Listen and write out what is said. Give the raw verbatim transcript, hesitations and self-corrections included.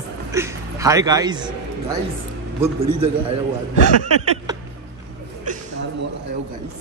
Hi guys. Guys बहुत बड़ी जगह आया हुआ आदमी। स्टार मॉल आया हूँ गाइस।